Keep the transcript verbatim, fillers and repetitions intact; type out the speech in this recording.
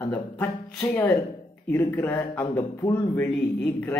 அந்த பச்சையா இருக்கிற அந்த புல்வெளி.